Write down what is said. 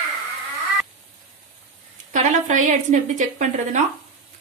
கடலை ஃப்ரை ஆயிடுச்சுன்னு எப்படி செக் பண்றதுன்னா,